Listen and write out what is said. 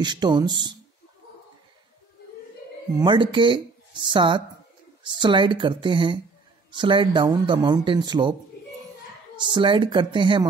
Stones mud के साथ slide करते हैं, slide down the mountain slope, slide करते हैं।